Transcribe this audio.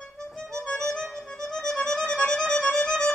(no speech)